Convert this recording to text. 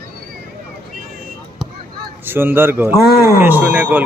সুন্দর গোল, দেখে শুনে গোল।